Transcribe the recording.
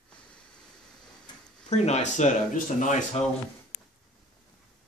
Pretty nice setup, just a nice home.